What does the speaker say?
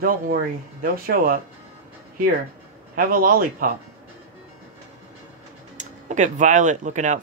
Don't worry, they'll show up. Here, have a lollipop. Look at Violet looking out.